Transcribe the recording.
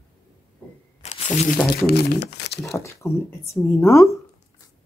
من بعد نحط لكم الاثمنه.